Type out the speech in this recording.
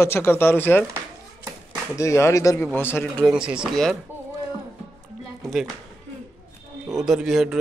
अच्छा करता है यार। देख यार इधर भी बहुत सारी ड्राइंग्स है इसकी यार, देख उधर भी है।